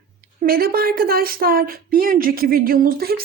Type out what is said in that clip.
Merhaba arkadaşlar. Bir önceki videomuzda hep